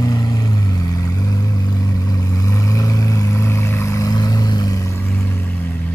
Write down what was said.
(no speech)